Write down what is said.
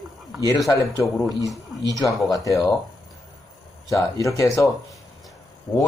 예루살렘 쪽으로 이주한 것 같아요. 자, 이렇게 해서.